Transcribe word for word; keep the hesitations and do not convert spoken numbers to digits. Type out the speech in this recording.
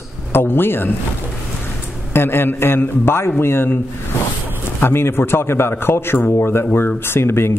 a win. And, and, and by win, I mean, if we're talking about a culture war that we're seen to be